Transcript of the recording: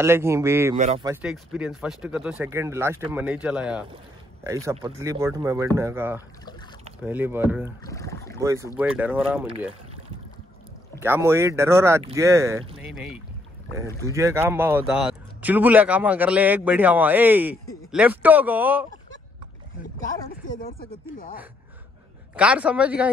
लेकिन भी मेरा first experience, first का तो second, last time मैं नहीं चलाया ऐसा पतली बोट में बैठने का पहली बार। सुबह सुबह डर हो रहा मुझे। क्या मोहित डर हो रहा तुझे? नहीं नहीं। तुझे काम होता चुलबुला काम कर ले एक बढ़िया वहाँ। ए लेफ्ट हो गो। कार समझ गए।